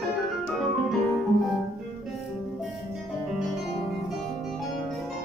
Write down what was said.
(no speech)